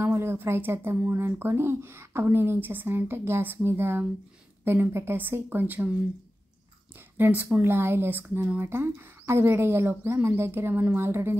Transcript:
మామూలుగా ఫ్రై చేద్దాము అని అనుకొని అప్పుడు నేను ఏం చేస్తానంటే గ్యాస్ మీద పెనం పెట్టేసి కొంచెం 2 స్పూన్ల ఆయిల్ వేసుకున్నాను అనమాట. అది వేడయ్యే లోపల మన దగ్గర మనం ఆల్రెడీ.